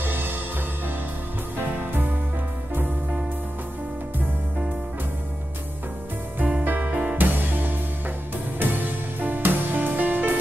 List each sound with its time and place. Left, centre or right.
0.0 s music: right
1.6 s music: right
6.4 s music: right